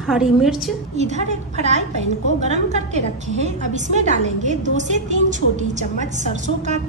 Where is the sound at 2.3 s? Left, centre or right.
Centre.